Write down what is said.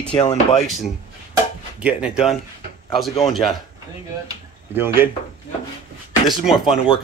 Detailing bikes and getting it done. How's it going, John? Doing good. You doing good? Yep. This is more fun to work.